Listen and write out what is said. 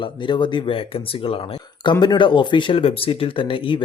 നിരവധി വേക്കൻസികളാണ്. കമ്പനിയുടെ ഒഫീഷ്യൽ വെബ്സൈറ്റിൽ തന്നെ ഈ